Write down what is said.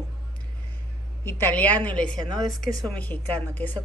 italiano y le decía, no, es queso mexicano, queso.